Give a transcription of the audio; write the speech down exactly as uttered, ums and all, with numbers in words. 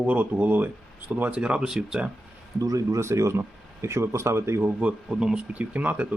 Повороту голови. сто двадцять градусів — це дуже і дуже серйозно. Якщо ви поставите його в одному з кутів кімнати, то